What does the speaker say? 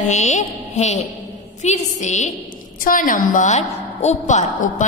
रहे हैं। फिर से 6 नंबर, ऊपर। ऊपर।